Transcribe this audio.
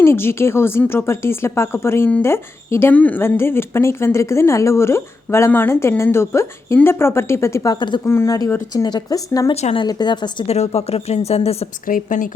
இன்னைக்கு GK housing ப்ராப்பர்ட்டிஸில் பார்க்க போகிற இந்த இடம் வந்து விற்பனைக்கு வந்திருக்குது. நல்ல ஒரு வளமான தென்னந்தோப்பு. இந்த ப்ராப்பர்ட்டி பற்றி பார்க்குறதுக்கு முன்னாடி ஒரு சின்ன ரெக்வஸ்ட், நம்ம சேனல் இப்போ தான் ஃபஸ்ட்டு தடவை பார்க்குற ஃப்ரெண்ட்ஸ் அந்த சப்ஸ்கிரைப் பண்ணிக்கோ.